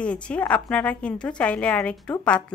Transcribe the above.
দিয়েছি, আপনারা কিন্তু চাইলে আর একটু পাতলা।